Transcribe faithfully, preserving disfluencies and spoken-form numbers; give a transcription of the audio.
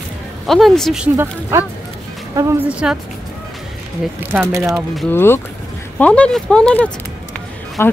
Al anneciğim şunu da at. Arabamızın içine at. Evet, bir pembe daha bulduk. Bana at, bana at.